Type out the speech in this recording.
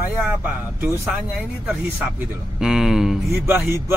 Apa? Dosanya ini terhisap gitu loh. Hibah-hibah.